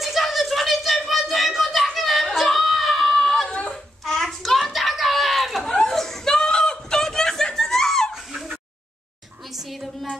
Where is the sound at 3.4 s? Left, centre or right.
Left.